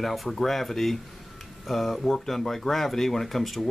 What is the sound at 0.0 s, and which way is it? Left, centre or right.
Speech, centre.